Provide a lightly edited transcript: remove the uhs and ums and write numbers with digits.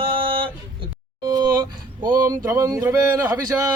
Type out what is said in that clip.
ఓం ధ్రువం ధ్రువేణ హవిషా.